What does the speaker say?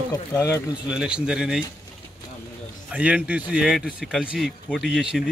ఒక ప్రాగాట్ల ఎలక్షన్ జరిగినాయి. INTUC AITC కలిసి పోటీ చేసింది.